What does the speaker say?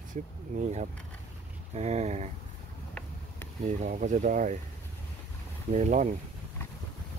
ชึบนี่ครับ นี่เราก็จะได้ เมลอน